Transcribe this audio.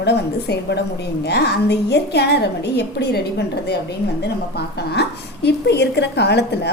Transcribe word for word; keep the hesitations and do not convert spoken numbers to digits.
வந்து செயல்பட முடியுங்க. அந்த இயற்கையான ரெமடி எப்படி ரெடி பண்ணுறது அப்படின்னு வந்து நம்ம பார்க்கலாம். இப்போ இருக்கிற காலத்தில்.